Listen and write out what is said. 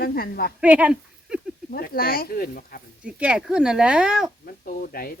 จังหันบ่ แม่น หมดหลาย แก้ขึ้นบ่ครับ สิแก้ขึ้นน่ะแล้ว มันโตใด